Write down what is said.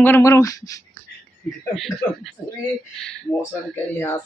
गरम गरम। गरम गरम पूरी मौसम के लिहाज।